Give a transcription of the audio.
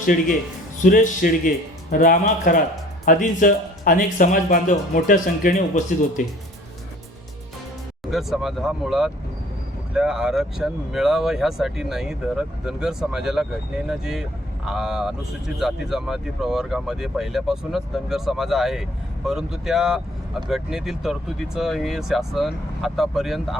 शेडगे, सुरेश शेडगे, रामा खरात आदींसह अनेक समाज बांधव मोठ्या संख्येने उपस्थित होते. धनगर समाज हा मुळात कुठल्या आरक्षण मिळावं ह्यासाठी नाही, तर धनगर समाजाला घटनेनं जे अनुसूचित जाती जमाती प्रवर्गामध्ये पहिल्यापासूनच धनगर समाज आहे, परंतु त्या घटनेतील तरतुदीचं हे शासन आतापर्यंत.